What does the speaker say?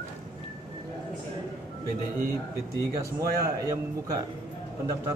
PDI, P3, semua ya yang membuka pendaftaran.